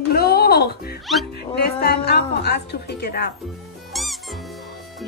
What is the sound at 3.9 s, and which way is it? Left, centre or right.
Music, centre.